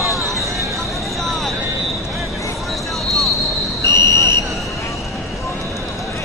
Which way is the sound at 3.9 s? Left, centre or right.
Left.